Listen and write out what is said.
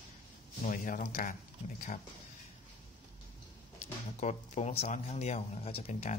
หน่วยที่เราต้องการนะครับ กดปุ่มลูกศรครั้งเดียวนะครับจะเป็นการ